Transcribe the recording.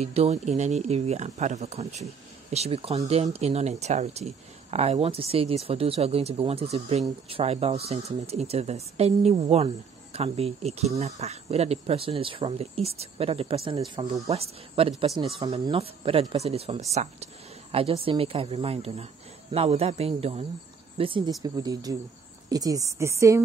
Done in any area and part of a country. It should be condemned in non entirety. I want to say this for those who are going to be wanting to bring tribal sentiment into this. Anyone can be a kidnapper, whether the person is from the east, whether the person is from the west, whether the person is from the north, whether the person is from the south. I just say make I remind you now. Now, with that being done, wetin these people they do, it is the same.